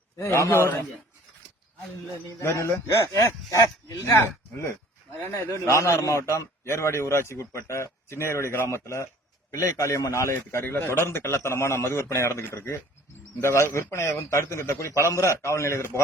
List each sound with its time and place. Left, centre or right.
0.3 s a man's voice: left
2.4 s a man's voice: left
5.3 s a man's voice: left